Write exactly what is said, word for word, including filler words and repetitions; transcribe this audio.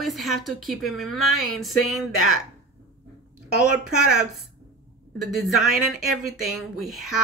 Always have to keep in mind saying that all our products, the design and everything, we have.